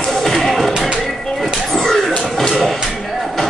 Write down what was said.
We're in for it now. What do now?